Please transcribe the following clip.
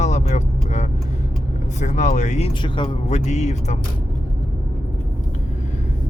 Сигнали інших водіїв там.